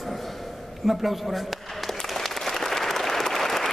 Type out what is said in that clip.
Un aplauso para él.